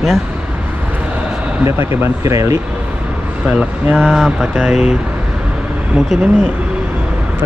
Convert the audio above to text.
Ya, dia pakai ban Pirelli, velgnya pakai mungkin ini.